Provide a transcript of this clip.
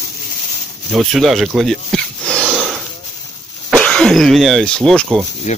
Вот сюда же клади. Извиняюсь, ложку.